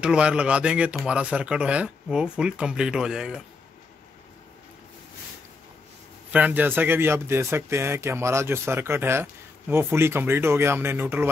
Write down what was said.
Neutral wire लगा देंगे तो हमारा सर्किट है वो फुल कंप्लीट हो जाएगा। फ्रेंड जैसा कि अभी आप देख सकते हैं कि हमारा जो सर्किट है वो फुली कंप्लीट हो गया। हमने न्यूट्रल।